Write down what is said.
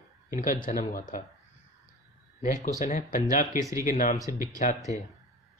इनका जन्म हुआ था। नेक्स्ट क्वेश्चन है, पंजाब केसरी के नाम से विख्यात थे।